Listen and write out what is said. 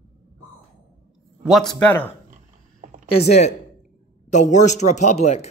What's better? Is it the worst republic?